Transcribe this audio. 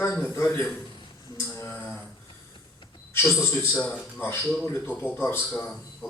Далі, що стосується нашої ролі, то Полтавська